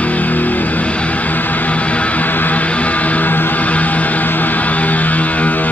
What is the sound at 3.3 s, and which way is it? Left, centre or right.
Music, left.